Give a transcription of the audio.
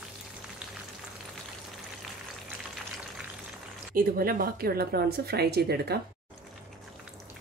ഇതുപോലെ ബാക്കിയുള്ള prawns fry ചെയ്തെടുക്കാം.